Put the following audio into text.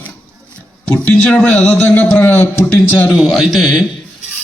పుట్టించినప్పుడు యథార్థంగా పుట్టించారు. అయితే.